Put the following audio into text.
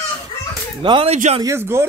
Նանե ջան, ես գործ։